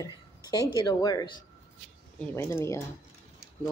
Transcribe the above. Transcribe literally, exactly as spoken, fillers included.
Can't get no worse. Anyway, let me uh.